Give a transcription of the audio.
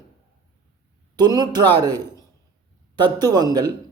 96 தத்துவங்கள்.